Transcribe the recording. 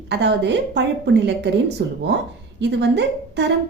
அதாவது பழுப்பு நிலக்கரின்னு சொல்லுவோம். இது வந்து தரம்